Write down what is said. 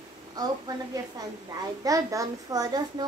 Oh, one of your friends died. They're done for. There's no